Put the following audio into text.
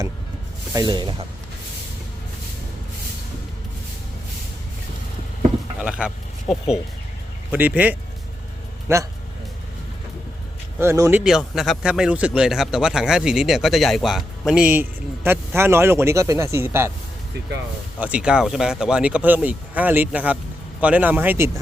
ไปเลยนะครับ เอาละครับ โอ้โห พอดีเพะ นะ เออนูนนิดเดียวนะครับแทบไม่รู้สึกเลยนะครับ แต่ว่าถัง 54 ลิตรเนี่ยก็จะใหญ่กว่า มันมีถ้าน้อยลงกว่านี้ก็เป็น 48 49 อ๋อ49 ใช่ไหมแต่ว่าอันนี้ก็เพิ่มมาอีก 5 ลิตรนะครับ ก็แนะนำให้ติด